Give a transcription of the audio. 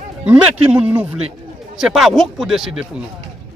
Men ki moun nou vle. Se pa ou k pou deside pou nou.